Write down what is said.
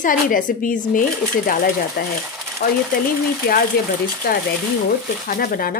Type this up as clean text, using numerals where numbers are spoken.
सारी रेसिपीज़ में इसे डाला जाता है। और ये तली हुई प्याज या बरिस्ता रेडी हो तो खाना बनाना।